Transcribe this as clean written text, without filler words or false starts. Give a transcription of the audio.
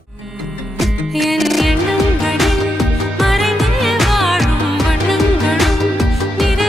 என் எண்ணங்களில் மறைந்தே வாழும் வண்ணங்களும்.